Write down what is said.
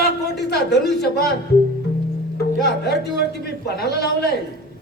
कोटीचा धनुष्यबाण या धर्तीवरती मी पणाला लावलाय.